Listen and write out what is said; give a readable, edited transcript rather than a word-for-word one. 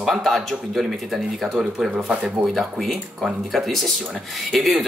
Vantaggio, quindi o li mettete all'indicatore oppure ve lo fate voi da qui con l'indicatore di sessione e vi aiuta.